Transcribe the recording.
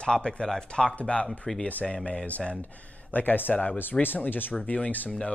Topic that I've talked about in previous AMAs, and like I said, I was recently just reviewing some notes.